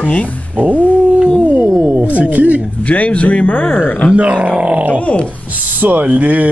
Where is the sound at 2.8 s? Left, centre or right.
Left.